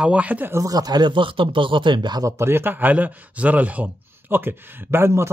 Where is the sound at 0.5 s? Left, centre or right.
Right.